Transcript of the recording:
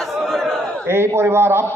এই পরিবার।